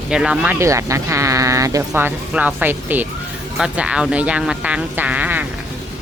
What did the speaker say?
เดี๋ยวเรามาเดือดนะคะ เดี๋ยวพอรอไฟติด ก็จะเอาเนื้อย่างมาตั้งจ้า